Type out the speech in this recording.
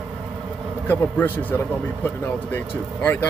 A couple of bristles that I'm going to be putting on today too. All right, guys.